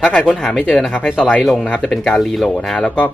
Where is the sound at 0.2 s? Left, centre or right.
Left.